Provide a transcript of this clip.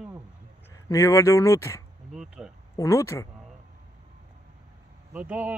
Nije valjda unutra? Unutra. Unutra? Ma dobro.